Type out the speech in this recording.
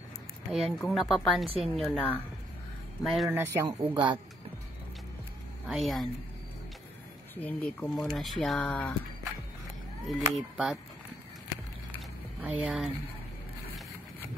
Ayan, kung napapansin nyo na, mayroon na siyang ugat. Ayan. So, hindi ko muna siya ilipat. Ayan.